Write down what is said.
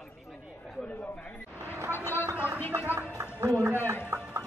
นักกีฬาทั้งสองทีมนะครับคู่แรก